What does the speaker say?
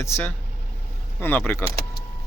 Ну, наприклад,